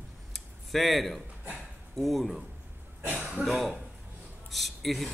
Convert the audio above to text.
0, 1, 2. Y si